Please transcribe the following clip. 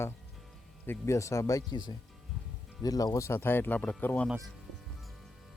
એક બે સા બાકી છે, જેટલા ઓછા થાય એટલા આપણે કરવાના છે.